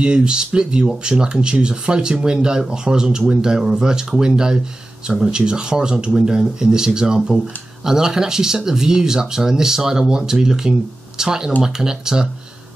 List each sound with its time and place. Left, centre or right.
0.0 s speech: centre